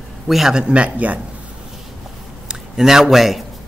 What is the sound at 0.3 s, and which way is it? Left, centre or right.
Speech, centre.